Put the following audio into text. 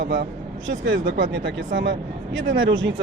Wszystko jest dokładnie takie same. Jedyna różnica